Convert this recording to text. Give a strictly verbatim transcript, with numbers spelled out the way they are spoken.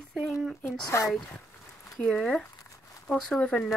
Thing inside here, also with a note.